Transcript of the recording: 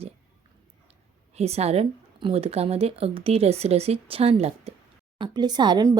हे सारण मोदकामध्ये अगदी रसरशीत छान लागते. आपले सारण.